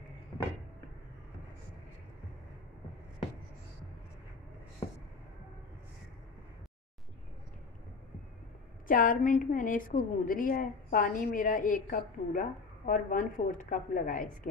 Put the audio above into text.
4 minute मैंने इसको गूंद लिया है। पानी मेरा 1 कप पूरा और 1/4 कप लगा है इसके।